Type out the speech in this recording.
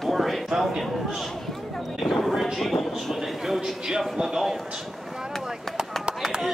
Moorhead Falcons. The Cooper Ridge Eagles with head coach Jeff Legault. And his